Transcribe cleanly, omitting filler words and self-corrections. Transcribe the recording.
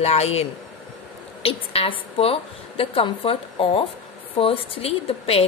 Lion. It's as per the comfort of firstly the parents.